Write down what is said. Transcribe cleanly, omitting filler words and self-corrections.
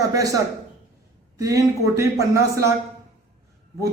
अभ्यासक 3 कोटी 50 लाख.